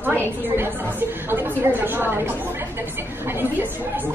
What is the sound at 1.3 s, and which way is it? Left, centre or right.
Speech, right.